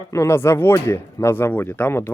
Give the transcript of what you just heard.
Ну, на заводі там от.